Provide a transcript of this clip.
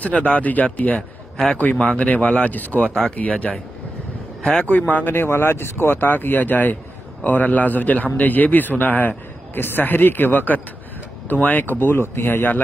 नदा दी जाती है, है कोई मांगने वाला जिसको अता किया जाए, है कोई मांगने वाला जिसको अता किया जाए। और अल्लाह अज़्ज़ा वजल, हमने ये भी सुना है कि सहरी के वक्त दुआएं कबूल होती हैं। या अल्लाह।